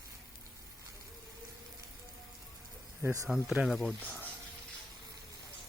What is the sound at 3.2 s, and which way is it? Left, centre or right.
Speech, centre.